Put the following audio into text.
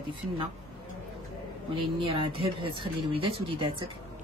هذه فنه، ولكن راه ذهب تخلي الوليدات وليداتك.